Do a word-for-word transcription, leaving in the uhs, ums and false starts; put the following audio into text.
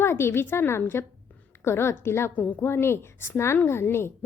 देवीचा नामजप करत तिला कुंकवाने स्नान घालणे.